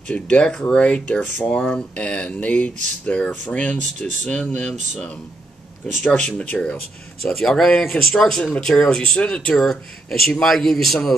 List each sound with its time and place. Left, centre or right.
0.1 s speech: centre
6.0 s speech: centre
7.2 s speech: centre